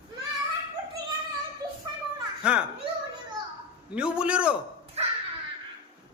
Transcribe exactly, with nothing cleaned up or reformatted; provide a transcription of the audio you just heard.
हा, new Bolero.